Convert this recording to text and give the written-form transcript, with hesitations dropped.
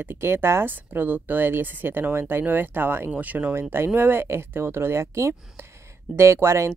Etiquetas, producto de $17.99 estaba en $8.99. Este otro de aquí de